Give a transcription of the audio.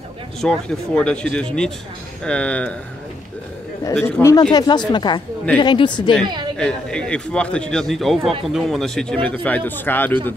Zorg ervoor dat je dus niet dat je gewoon Niemand heeft last van elkaar. Nee, Iedereen doet zijn ding. Nee. Ik verwacht dat je dat niet overal kan doen, want dan zit je met het feit dat schaduw, dat